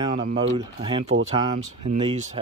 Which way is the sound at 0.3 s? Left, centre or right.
Centre.